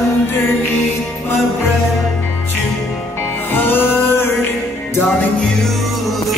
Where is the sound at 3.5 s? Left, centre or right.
Left.